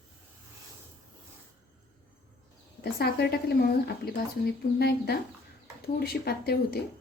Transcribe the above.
आता साखर टाकल्यामुळं आपली बासुंदी पुन्हा एकदा थोडीशी पातळ होते.